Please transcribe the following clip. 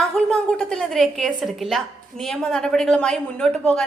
രാഹുൽ മാങ്കൂട്ടത്തിനെതിരെ കേസെടുക്കില്ല. നിയമ നടപടികളുമായി മുന്നോട്ടു പോകാൻ.